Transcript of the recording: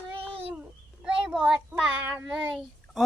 ไปบอดป่าเลย